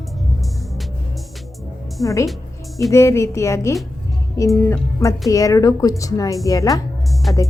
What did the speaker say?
ನೋಡಿ, ಇದೇ ರೀತಿಯಾಗಿ ಇನ್ನು ಮತ್ತು ಎರಡು ಕುಚ್ಚನ್ನ ಇದೆಯಲ್ಲ, ಅದಕ್ಕೆ.